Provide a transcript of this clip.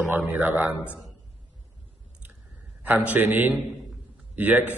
شمار می روند. همچنین یک.